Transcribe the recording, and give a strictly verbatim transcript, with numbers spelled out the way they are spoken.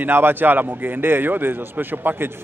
N'abakyala mugende eyo, there is a special package.